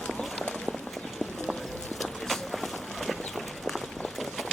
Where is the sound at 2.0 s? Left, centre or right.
Centre.